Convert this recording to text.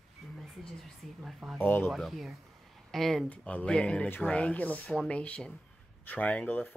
Your message is received, my father. You are All of them here. And they're in are laying in a the triangular grass. formation. Triangular.